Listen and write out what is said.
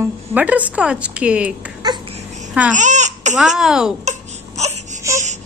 Butter scotch cake. ಹಾ, wow.